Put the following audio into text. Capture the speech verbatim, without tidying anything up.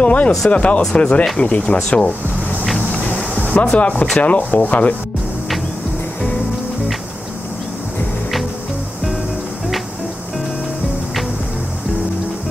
前の姿をそれぞれ見ていきましょう。まずはこちらの大株。